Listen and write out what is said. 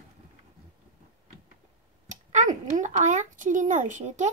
And I actually know if you get